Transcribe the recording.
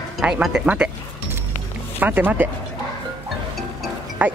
はい、待て待て待て待て。はい。